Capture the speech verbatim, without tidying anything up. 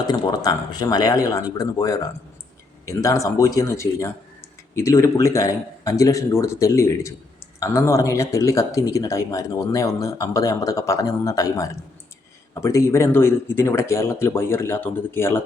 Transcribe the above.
കേരളത്തിന് പുറത്താണ്, പക്ഷേ മലയാളികളാണ്, ഇവിടെ നിന്ന് പോയവരാണ്. എന്താണ് സംഭവിച്ചതെന്ന് വെച്ച് കഴിഞ്ഞാൽ, ഇതിലൊരു പുള്ളിക്കാരൻ അഞ്ച് ലക്ഷം രൂപ കൊടുത്ത് തെള്ളി മേടിച്ചു. അന്നെന്ന് പറഞ്ഞു കഴിഞ്ഞാൽ തെള്ളി കത്തി നിൽക്കുന്ന ടൈമായിരുന്നു. ഒന്നേ ഒന്ന് അമ്പത് അമ്പതൊക്കെ പറഞ്ഞു നിന്ന ടൈമായിരുന്നു. അപ്പോഴത്തേക്ക് ഇവരെന്തോ ചെയ്ത്, ഇതിനിവിടെ കേരളത്തിൽ ബയ്യർ ഇല്ലാത്തതുകൊണ്ട് ഇത് കേരള.